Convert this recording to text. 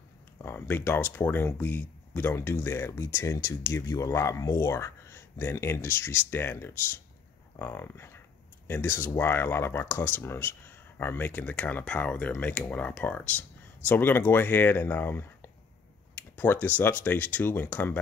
Bigdawgs Porting, we don't do that. We tend to give you a lot more than industry standards. And this is why a lot of our customers are making the kind of power they're making with our parts. So we're going to go ahead and port this up stage two and come back.